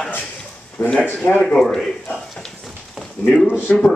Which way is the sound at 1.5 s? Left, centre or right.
Centre.